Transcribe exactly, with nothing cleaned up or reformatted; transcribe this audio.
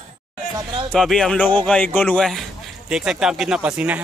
तो अभी हम लोगों का एक गोल हुआ है, देख सकते हैं आप कितना पसीना है।